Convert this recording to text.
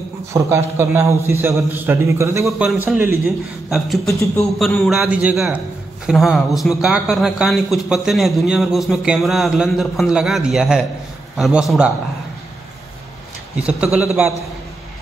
Forecast करना है उसी से अगर स्टडी भी करें तो एक बार परमिशन ले लीजिए। आप चुप्पे चुप्पे ऊपर में उड़ा दीजिएगा, फिर हाँ उसमें क्या कर रहे हैं क्या नहीं कुछ पते नहीं है, दुनिया भर को उसमें कैमरा लंदर फंद लगा दिया है और बस उड़ा रहा है। ये सब तो गलत बात है।